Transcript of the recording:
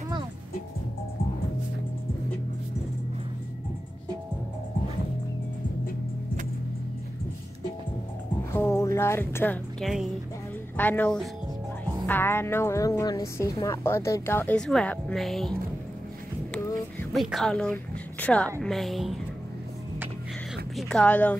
Come on. Whole lot of trap game. I know I'm gonna see my other dog is rap man. We call him Trap Man. We call him.